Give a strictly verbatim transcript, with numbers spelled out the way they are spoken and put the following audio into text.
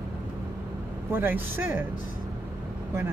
What I said when